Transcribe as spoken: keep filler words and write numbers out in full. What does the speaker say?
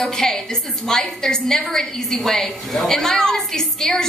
Okay, this is life. There's never an easy way. And my honesty scares